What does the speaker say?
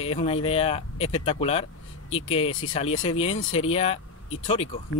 Es una idea espectacular y que si saliese bien sería histórico.